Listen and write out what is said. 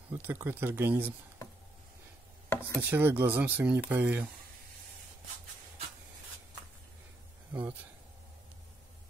Вот такой вот организм. Сначала глазам своим не поверил. Вот.